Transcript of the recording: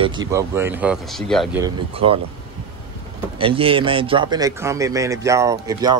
Keep upgrading her, cause she gotta get a new color. And yeah, man, drop in that comment, man, if y'all